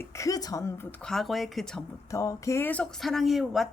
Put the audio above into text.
과거의 그 전부터 계속 사랑해.